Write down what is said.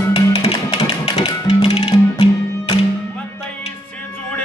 मत इसी जुड़े।